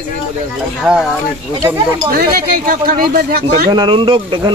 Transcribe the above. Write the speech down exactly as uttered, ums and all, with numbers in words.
Daghan, sundog. Dili kay kariba diha. Daghan na lundog, daghan.